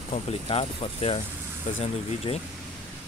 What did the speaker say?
Complicado para estar fazendo vídeo aí.